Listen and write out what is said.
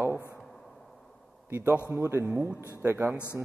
Auf, die doch nur den Mut der ganzen